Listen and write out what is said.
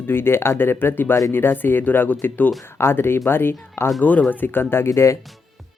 ಇದೆ. ಆದರೆ ಪ್ರತಿ ಬಾರಿ ನಿರಾಸೆ ಎದುರಾಗುತ್ತಿತ್ತು. ಆದರೆ ಈ ಬಾರಿ ಆ ಗೌರವ ಸಿಕ್ಕಂತಾಗಿದೆ.